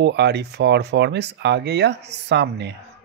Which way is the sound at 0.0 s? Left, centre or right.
Right.